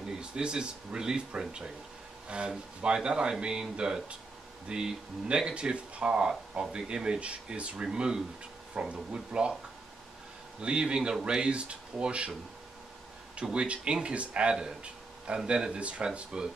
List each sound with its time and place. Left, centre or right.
0.2 s speech: centre
10.6 s speech: centre
13.4 s speech: centre